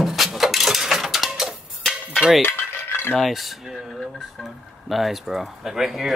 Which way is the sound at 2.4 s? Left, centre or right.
Left.